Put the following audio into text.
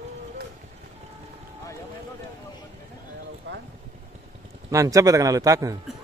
Nancep eta kana leutak.